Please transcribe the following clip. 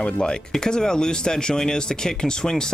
I would like. Because of how loose that joint is, the kit can swing